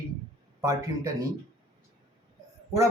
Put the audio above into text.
পারফিউমটা নিই। ওরা।